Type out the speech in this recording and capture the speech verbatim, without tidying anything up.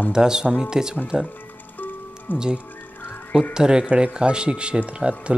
रामदास स्वामी तेच म्हणतात, जे उत्तरेकडे काशी क्षेत्रात.